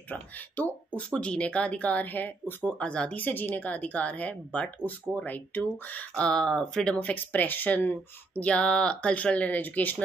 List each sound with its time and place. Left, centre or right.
0.1 s speech: left
1.1 s speech: left
2.8 s speech: left
3.2 s speech: left
6.2 s speech: centre
7.0 s speech: left
8.5 s speech: left